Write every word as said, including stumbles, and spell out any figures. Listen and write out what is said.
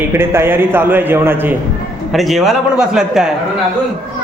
इकडे तयारी चालू आहे जेवणाची. आणि जेवायला पण बसलात काय? अजून.